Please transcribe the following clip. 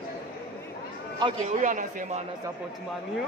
Okay, huyu anasema ana support Man U.